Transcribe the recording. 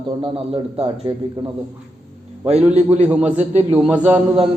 അതുകൊണ്ടാണ് അള്ള എടുത്ത് ആക്ഷേപിക്കുന്നത്. വൈലുല്ലിക്കുലി ഹുമസത്തിൽ ലുമസ എന്നത്.